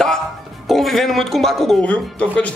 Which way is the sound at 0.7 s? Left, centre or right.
Centre.